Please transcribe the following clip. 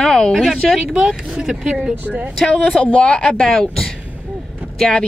No, we should. Pig book with a pig book. Tells us a lot about Gabby.